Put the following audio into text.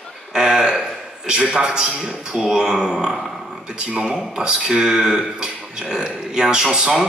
Je vais partir pour un petit moment parce que il y a une chanson.